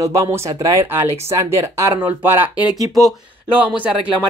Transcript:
Nos vamos a traer a Alexander Arnold para el equipo. Lo vamos a reclamar.